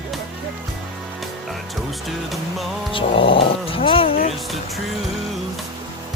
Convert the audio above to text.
I toasted the moment. 좋다. It's the truth.